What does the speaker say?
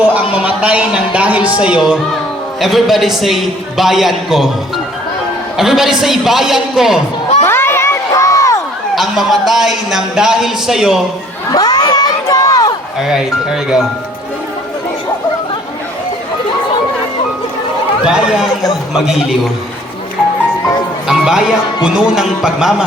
Ang mamatay ng dahil sa'yo. Everybody say, "Bayan ko." Everybody say, "Bayan ko." Bayan ko! Ang mamatay ng dahil sa'yo. Bayan ko! Alright, here we go. Bayang Magiliw. Ang bayang puno ng pagmamahal.